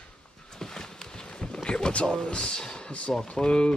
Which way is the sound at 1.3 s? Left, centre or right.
Left.